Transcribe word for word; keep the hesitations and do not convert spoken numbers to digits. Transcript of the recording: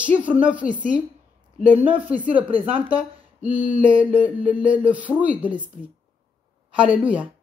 Chiffre neuf ici, le neuf ici représente le, le, le, le, le fruit de l'esprit. Alléluia.